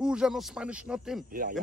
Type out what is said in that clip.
Rouge, no Spanish, nothing. Yeah.